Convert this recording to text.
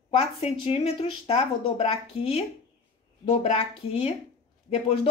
4 centímetros, tá? Vou dobrar aqui, dobrar aqui, depois